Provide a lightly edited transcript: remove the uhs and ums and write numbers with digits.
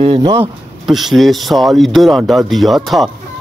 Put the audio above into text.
ना पिछले साल इधर अंडा दिया था।